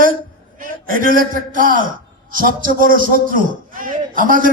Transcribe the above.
এটা হলো একটা কাল, সবচেয়ে বড় শত্রু আমাদের।